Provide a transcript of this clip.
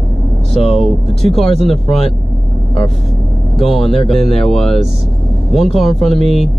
So the two cars in the front are gone. They're gone. Then there was one car in front of me.